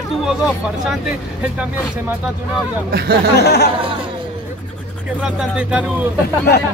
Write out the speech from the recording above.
Tuvo dos farsantes, él también se mató a tu novia. Qué rap tan testarudo.